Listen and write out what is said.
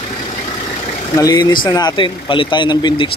Nalinis na natin. Palit tayo ng Bendix.